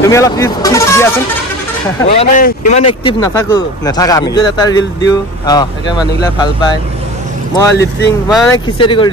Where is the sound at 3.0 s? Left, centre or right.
Centre.